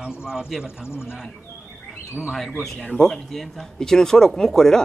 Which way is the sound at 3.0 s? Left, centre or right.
Centre.